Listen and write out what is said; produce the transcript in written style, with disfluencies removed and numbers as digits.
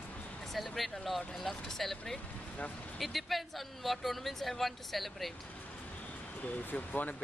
I celebrate a lot. I love to celebrate. Yeah. It depends on what tournaments I want to celebrate. Okay, if you've won a